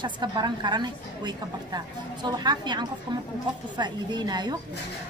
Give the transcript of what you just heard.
Ka baran karane way ka bartaa. So waxaa fiican qofka markuu qofku faa'iideynayo.